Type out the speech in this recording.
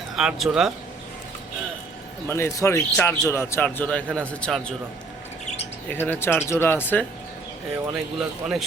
8 জোড়া, মানে সরি 4 জোড়া, 4 জোড়া এখানে আছে, 4 জোড়া এখানে 4 জোড়া আছে। অনেকগুলো অনেক।